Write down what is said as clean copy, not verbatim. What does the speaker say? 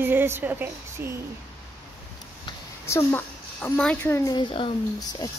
Okay, see. So my turn is.